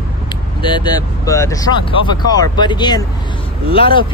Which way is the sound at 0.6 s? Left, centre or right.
Centre.